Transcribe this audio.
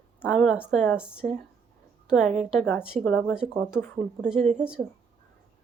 আরও রাস্তায় আসছে। তো এক একটা গাছে, গোলাপ গাছে কত ফুল ফুটেছে দেখেছো?